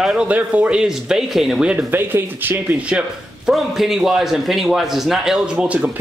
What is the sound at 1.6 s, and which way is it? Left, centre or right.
Speech, right.